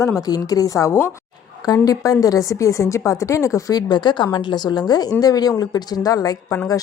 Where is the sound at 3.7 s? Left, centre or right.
Left.